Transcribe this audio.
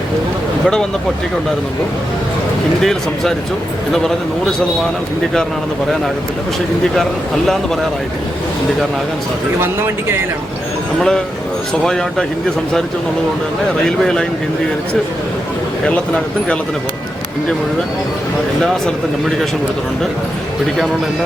ഇവിടെ വന്നപ്പോൾ ഒറ്റയ്ക്ക് ഉണ്ടായിരുന്നുള്ളൂ. ഹിന്ദിയിൽ സംസാരിച്ചു എന്ന് പറഞ്ഞ് 100% ഹിന്ദിക്കാരനാണെന്ന് പറയാനാകത്തില്ല. പക്ഷേ ഹിന്ദിക്കാരൻ അല്ല എന്ന് പറയാറായിട്ടില്ല. ഹിന്ദിക്കാരനാകാൻ സാധ്യത. വന്ന വണ്ടിക്ക് അയാളാണോ? നമ്മൾ സ്വാഭാവികമായിട്ട് ഹിന്ദി സംസാരിച്ചു എന്നുള്ളത് കൊണ്ട് തന്നെ റെയിൽവേ ലൈൻ കേന്ദ്രീകരിച്ച് കേരളത്തിനകത്തും കേരളത്തിന് പുറത്തും ഇന്ത്യ മുഴുവൻ എല്ലാ സ്ഥലത്തും കമ്മ്യൂണിക്കേഷൻ കൊടുത്തിട്ടുണ്ട്. പിടിക്കാനുള്ള എല്ലാ.